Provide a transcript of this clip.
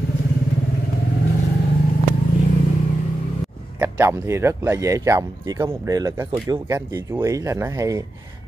Cách trồng thì rất là dễ trồng, chỉ có một điều là các cô chú và các anh chị chú ý là nó hay.